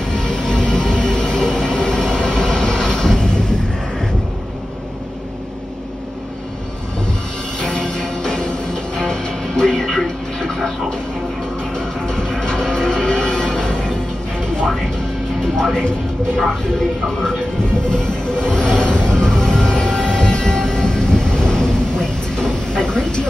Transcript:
Re-entry successful. Warning. Warning. Proximity alert. Wait. A great deal.